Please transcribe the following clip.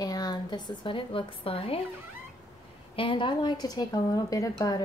And this is what it looks like. And I like to take a little bit of butter.